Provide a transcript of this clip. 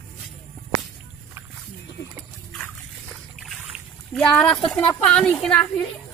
या रास्ता केना पानी केना फिर।